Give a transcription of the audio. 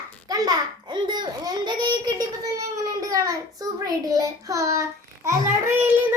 കണ്ട, എന്ത് എന്റെ കൈ കിട്ടിയപ്പോ തന്നെ എങ്ങനെയുണ്ട് കാണാൻ? സൂപ്പർ ആയിട്ടില്ലേ? ആ, എല്ലാവരുടെ കയ്യിലും.